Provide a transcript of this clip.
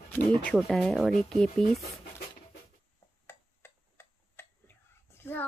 ये छोटा है और एक ये पीस।